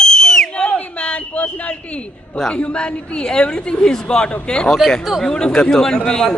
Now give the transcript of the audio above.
Personality, man, personality. Okay, humanity, everything he's got, okay? Okay. Beautiful human being.